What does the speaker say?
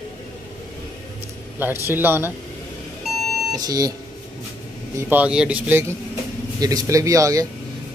Light still on है। जैसे ये बीप आ गई है डिस्प्ले की, ये डिस्प्ले भी आ गया।